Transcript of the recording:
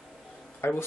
I will